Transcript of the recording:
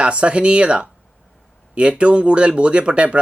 അസഹനീയത ഏറ്റവും കൂടുതൽ ബോധ്യപ്പെട്ട.